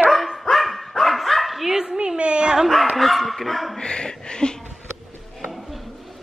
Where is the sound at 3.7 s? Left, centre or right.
Left.